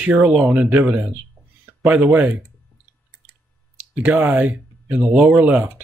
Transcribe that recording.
Year alone in dividends. By the way, the guy in the lower left.